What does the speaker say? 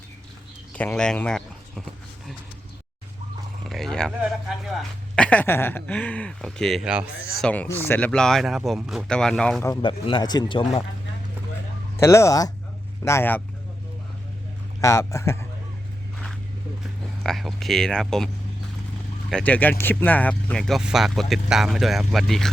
แข็งแรงมาก ไอ้ครับ เลิกสักคันดีกว่า โอเค เราส่งเสร็จเรียบร้อยนะครับผมโอ้แต่ว่าน้องเขาแบบน่าชื่นชมมาก เทเลอร์เหรอ ได้ครับ ครับ ไปโอเคนะครับผม เดี๋ยวเจอกันคลิปหน้าครับไงก็ฝากกดติดตามให้ด้วยครับสวัสดีครับ